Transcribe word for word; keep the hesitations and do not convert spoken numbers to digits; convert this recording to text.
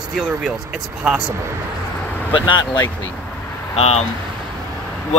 Steal their wheels. It's possible, but not likely. Um,